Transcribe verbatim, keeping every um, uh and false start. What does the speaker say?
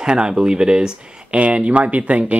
ten, I believe it is. And you might be thinking,